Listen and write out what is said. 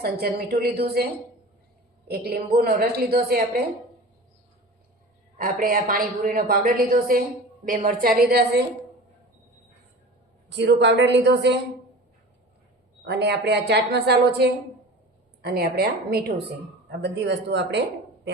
સંચર મીઠું લીધું છે, એક લીંબુનો રસ લીધો છે. આપણે આ પાણીપુરીનો પાવડર લીધો છે, બે મરચાં લીધા છે, જીરું પાવડર લીધો છે અને આપણે આ ચાટ મસાલો છે અને આપણે આ મીઠું છે. આ બધી વસ્તુ આપણે.